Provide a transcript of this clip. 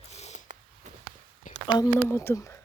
Anlamadım.